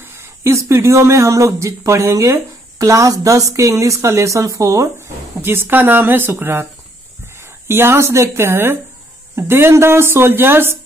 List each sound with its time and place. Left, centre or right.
0.0 s speech: right